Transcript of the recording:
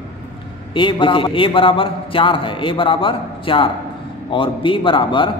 ए बराबर 4 है, ए बराबर 4 और बी बराबर।